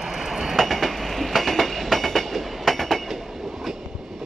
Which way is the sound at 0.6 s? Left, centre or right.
Centre.